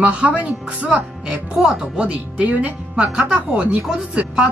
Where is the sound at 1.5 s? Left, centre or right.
Centre.